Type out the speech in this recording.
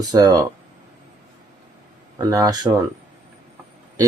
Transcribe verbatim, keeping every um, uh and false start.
মানে আসুন।